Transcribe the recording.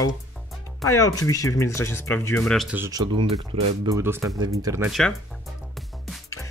A ja oczywiście w międzyczasie sprawdziłem resztę rzeczy od Undy, które były dostępne w internecie.